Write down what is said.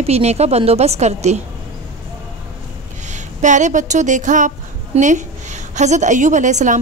पीने का बंदोबस्त करती। प्यारे बच्चों, देखा आपने हज़रत अय्यूब अलैहिस्सलाम।